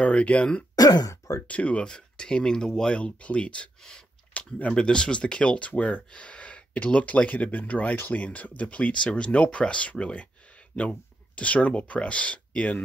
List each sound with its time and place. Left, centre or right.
0.0 s speech: left
1.5 s speech: left
3.0 s speech: left